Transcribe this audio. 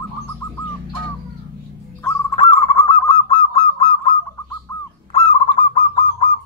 (no speech)